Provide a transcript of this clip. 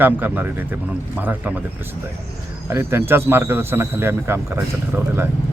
काम करणारे नेते म्हणून महाराष्ट्रामध्ये प्रसिद्ध आहे आणि त्यांच्याच मार्गदर्शनाखाली आम्ही काम करायचं ठरवलेलं आहे.